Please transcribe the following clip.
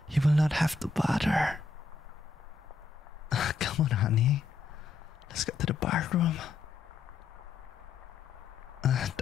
You will not have to bother. Come on, honey. Let's go to the bathroom.